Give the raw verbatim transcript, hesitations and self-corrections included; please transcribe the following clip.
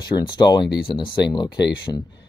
You're installing these in the same location.